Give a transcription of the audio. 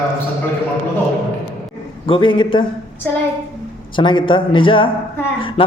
ಸದ್ಬಳಕೆ ಮಾಡ್ಕೊಳ್ಳೋದು ಅವ್ರಿಗೆ ಬಿಟ್ಟಿದ್ದು. ಗೋಬಿ ಹೆಂಗಿತ್ತು? ಚಲೋ ಐತಿ. ಚೆನ್ನಾಗಿತ್ತ ನಿಜ? ಹಾ. ನಾ.